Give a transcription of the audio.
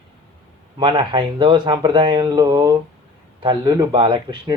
మన హైందవ సాంప్రదాయంలో తల్లులు బాలకృష్ణుడి.